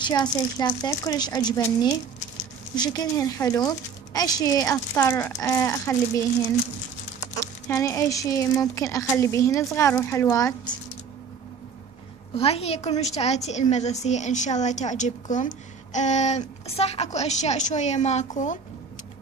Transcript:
أشياء ثلاثة كلش عجبني وشكلهن حلو. اي شي اضطر اخلي بيهن، يعني اي شي ممكن اخلي بيهن، صغار وحلوات. وهاي هي كل مشترياتي المدرسية، ان شاء الله تعجبكم. صح اكو أشياء شوية ماكو.